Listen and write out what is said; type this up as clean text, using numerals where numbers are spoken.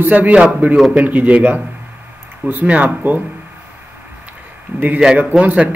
दूसरा भी आप वीडियो ओपन कीजिएगा, उसमें आपको दिख जाएगा कौन सा।